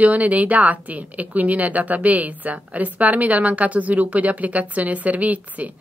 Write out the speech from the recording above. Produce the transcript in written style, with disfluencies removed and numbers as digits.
Dei dati e quindi nel database, risparmi dal mancato sviluppo di applicazioni e servizi.